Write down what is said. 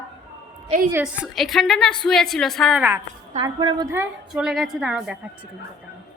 এই যে এখানটা না শুয়েছিল সারা রাত, তারপরে বোধহয় চলে গেছে। দাঁড়াও দেখাচ্ছি তোমাকে, দাঁড়াও।